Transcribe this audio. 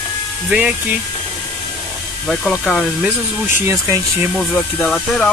Vem aqui, vai colocar as mesmas buchinhas que a gente removeu aqui da lateral.